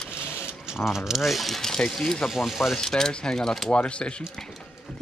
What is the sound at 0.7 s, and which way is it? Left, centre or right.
Speech, centre.